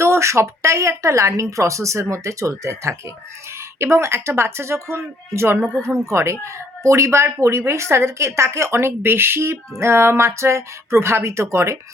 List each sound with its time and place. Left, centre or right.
0.0 s speech: right
3.9 s speech: right